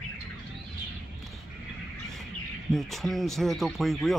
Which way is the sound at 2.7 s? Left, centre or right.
Centre.